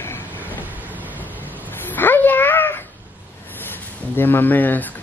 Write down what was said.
Fire! And then my mask.